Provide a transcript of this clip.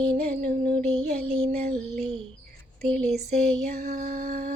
ಏನನು ನುಡಿಯಲಿನಲ್ಲಿ ತಿಳಿಸೆಯ.